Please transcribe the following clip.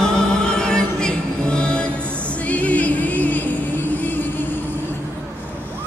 Make one see.